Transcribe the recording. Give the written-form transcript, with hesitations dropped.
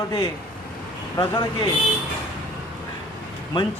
ప్రజలకి మంచి.